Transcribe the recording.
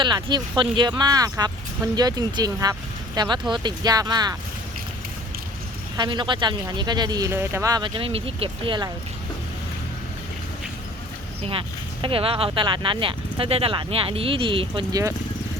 ตลาดที่คนเยอะมากครับ คนเยอะจริง ๆ ครับ แต่ว่าโทรติดยากมาก ใครมีรถประจำอยู่แถวนี้ก็จะดีเลย แต่ว่ามันจะไม่มีที่เก็บที่อะไร นี่ไงถ้าเกิดว่าออกตลาดนั้นเนี่ย ถ้าได้ตลาดเนี่ยดีดีคนเยอะ